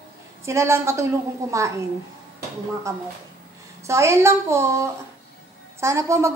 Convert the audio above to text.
Sila lang katulong kong kumain ng mga kamote. So, ayan lang po. Sana po.